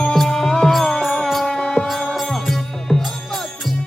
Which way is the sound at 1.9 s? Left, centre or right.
Centre.